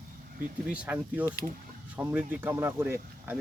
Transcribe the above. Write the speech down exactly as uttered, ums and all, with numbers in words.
পৃথিবীর শান্তি ও সুখ সমৃদ্ধি কামনা করে আমি।